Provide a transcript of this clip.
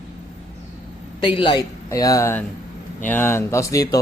Tail light. Ayan. Ayan. Tapos dito,